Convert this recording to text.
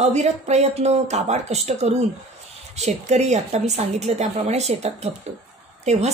अविरत प्रयत्न, काबाड कष्ट करून शेतकरी, आत्ता मी सांगितलं त्याप्रमाणे, शेतात खपतो तेव्हा.